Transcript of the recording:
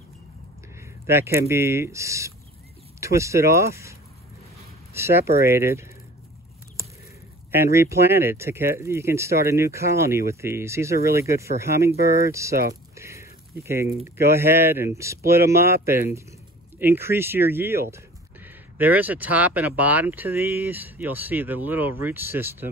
that can be twisted off, separated, and replanted. You can start a new colony with these. These are really good for hummingbirds, so you can go ahead and split them up and increase your yield. There is a top and a bottom to these. You'll see the little root system.